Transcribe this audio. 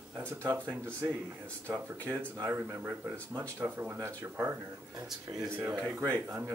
That's a tough thing to see. It's tough for kids, and I remember it, but it's much tougher when that's your partner. That's crazy. You say, okay, great, I'm going